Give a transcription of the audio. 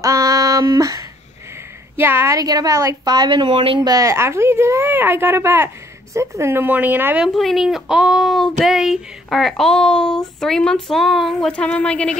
Yeah, I had to get up at like 5 in the morning, but actually today I got up at 6 in the morning, and I've been planning all day, or all 3 months long. What time am I gonna get